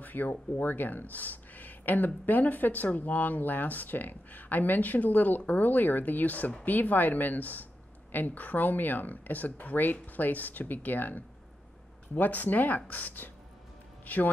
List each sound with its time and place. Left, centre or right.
0.0 s a man's voice: left